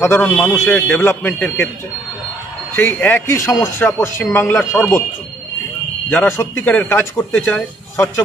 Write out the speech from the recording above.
সাধারণ মানুষের ডেভেলপমেন্টের ক্ষেত্রে সেই একই সমস্যা পশ্চিমবাংলার সর্বত্র। যারা সত্যিকারের কাজ করতে চায়, স্বচ্ছ।